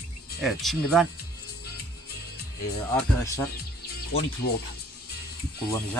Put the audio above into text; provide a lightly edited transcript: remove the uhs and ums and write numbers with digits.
Evet, şimdi ben arkadaşlar 12 volt kullanacağım.